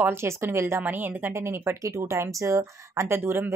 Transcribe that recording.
Call చేసుకుని వెళ్దామని. ఎందుకంటే నేను ఇప్పటికీ 2 టైమ్స్ అంత దూరం.